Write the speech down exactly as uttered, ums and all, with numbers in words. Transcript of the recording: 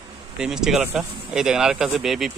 এই মিষ্টি কালারটা। এই দেখেন আরেকটা আছে বেবি।